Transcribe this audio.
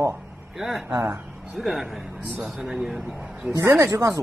哎，是搿能样。是。现在呢，就讲社